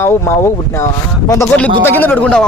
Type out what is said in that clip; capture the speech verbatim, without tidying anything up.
మా ఊ పుట్టినావా? వంద కోట్లు గుత్త కింద పెట్టుకుంటావా?